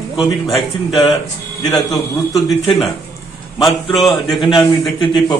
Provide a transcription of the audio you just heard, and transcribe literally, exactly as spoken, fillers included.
Covid ভ্যাকসিনটা যেটা তো গুরুত্ব দিচ্ছে না, মাত্র যেখানে আমি দেখতেছি।